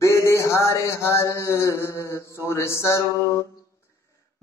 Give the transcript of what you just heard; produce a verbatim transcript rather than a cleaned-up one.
विधि हर हर सुर सरो।